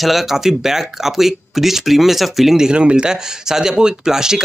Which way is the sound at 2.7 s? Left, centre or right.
Right.